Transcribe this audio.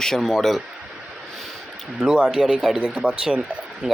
Model blue RTR এই গাড়ি দেখতে পাচ্ছেন।